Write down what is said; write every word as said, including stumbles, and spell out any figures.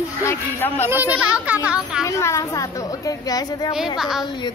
Lagi lomba ini, ini Pak Oka, Pak Oka. Min Malang satu. Oke guys, itu yang punya Ini Pak channel.